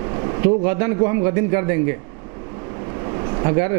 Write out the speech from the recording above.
तो गदन को हम गदिन कर देंगे। अगर।